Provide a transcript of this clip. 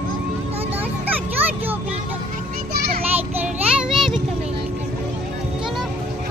तो दोस्तों जो जो भी तो लाइक कर रहे हैं वे भी कमेंट कर दो। चलो।